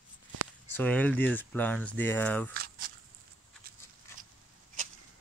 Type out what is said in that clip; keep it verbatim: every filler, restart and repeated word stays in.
So healthiest plants they have.